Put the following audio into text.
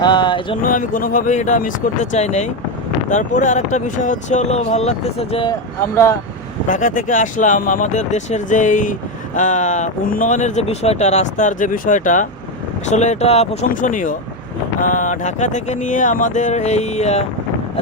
এজন্য আমি কোনোভাবেই এটা মিস করতে চাই নাই। তারপরে আরেকটা বিষয় হচ্ছে হলো, ভালো লাগতেছে যে আমরা ঢাকা থেকে আসলাম, আমাদের দেশের যে এই উন্নয়নের যে বিষয়টা, রাস্তার যে বিষয়টা, আসলে এটা প্রশংসনীয়। ঢাকা থেকে নিয়ে আমাদের এই